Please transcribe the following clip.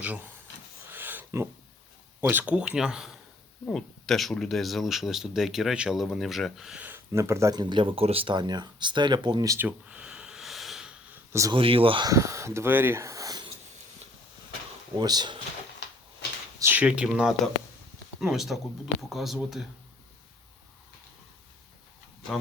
Ну, ось кухня. Ну, теж у людей залишились тут деякі речі, але вони вже непридатні для використання. Стеля повністю згоріла, двері. Ось. Ще кімната. Ну, ось так от буду показувати. Там.